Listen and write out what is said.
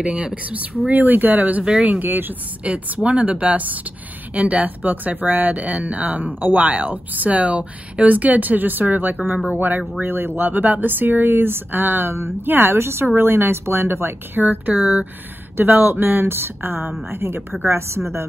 It because it was really good. I was very engaged. It's one of the best in-depth books I've read in a while. So it was good to just sort of like remember what I really love about the series. Yeah, it was just a really nice blend of like character development. I think it progressed some of the